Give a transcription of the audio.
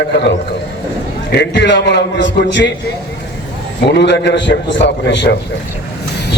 NT Ramarao తీసుకొచ్చి ములుగు దగ్గర శంకుస్థాపన చేశారు.